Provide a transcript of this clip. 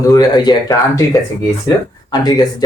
ওই যে একটা আন্টির কাছে গিয়েছিল, আন্টির কাছে।